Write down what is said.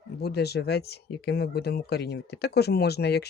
буде живець, який ми будемо укорінювати. Також можна, якщо